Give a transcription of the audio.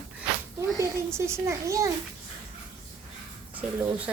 Oh, princess na yan. Silusa.